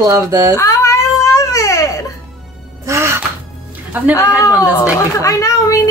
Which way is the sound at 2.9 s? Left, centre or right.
Right.